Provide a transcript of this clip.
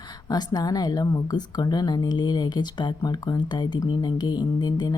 ಸ್ನಾನ ಎಲ್ಲ ಮುಗಿಸ್ಕೊಂಡು ನಾನಿಲ್ಲಿ ಲಗೇಜ್ ಪ್ಯಾಕ್ ಮಾಡ್ಕೊತಾ ಇದ್ದೀನಿ. ನನಗೆ ಹಿಂದಿನ ದಿನ.